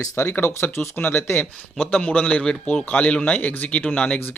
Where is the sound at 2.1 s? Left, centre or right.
Centre.